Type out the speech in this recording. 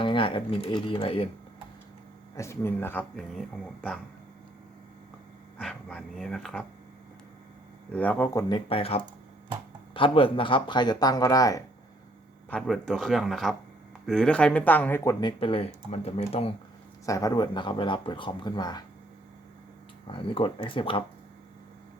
ง่ายๆ admin admin admin นะครับ อย่างนี้ของผมตั้ง อ่ะประมาณนี้นะครับ แล้วก็กด next ไปครับ password นะครับ ใครจะตั้งก็ได้ password ตัวเครื่องนะครับ หรือถ้าใครไม่ตั้งให้กด next ไปเลย มันจะไม่ต้องใส่ password นะครับ เวลาเปิดคอมขึ้นมาอันนี้กด accept ครับ